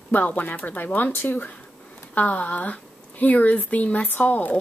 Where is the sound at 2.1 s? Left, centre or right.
Left.